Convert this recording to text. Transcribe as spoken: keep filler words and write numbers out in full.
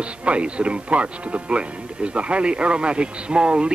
Spice it imparts to the blend is the highly aromatic small